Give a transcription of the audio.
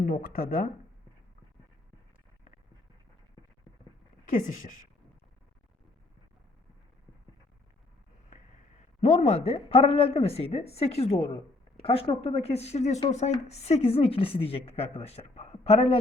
Noktada kesişir. Normalde paralel demeseydi 8 doğru kaç noktada kesişir diye sorsaydı 8'in ikilisi diyecektik arkadaşlar. Paralel.